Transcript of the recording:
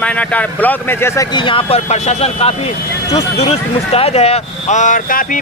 Mainatand block में। जैसा कि यहाँ पर प्रशासन काफ़ी चुस्त दुरुस्त मुस्तैद है और काफ़ी